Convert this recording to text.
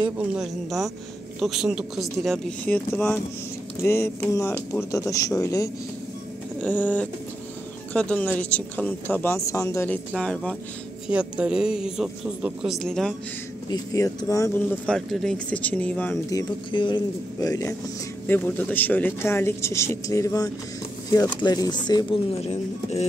Bunların da 99 lira bir fiyatı var. Ve bunlar burada da şöyle kadınlar için kalın taban sandaletler var. Fiyatları 139 lira bir fiyatı var. Bunda farklı renk seçeneği var mı diye bakıyorum. Böyle. Ve burada da şöyle terlik çeşitleri var. Fiyatları ise bunların